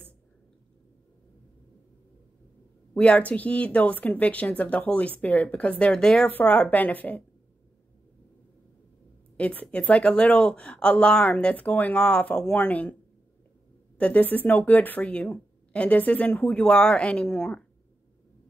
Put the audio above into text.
We are to heed those convictions of the Holy Spirit because they're there for our benefit. It's like a little alarm that's going off, a warning that this is no good for you and this isn't who you are anymore.